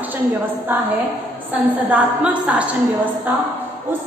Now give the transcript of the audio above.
शासन व्यवस्था है, संसदात्मक शासन व्यवस्था, उस